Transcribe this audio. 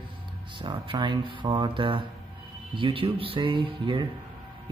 So trying for the YouTube, say here.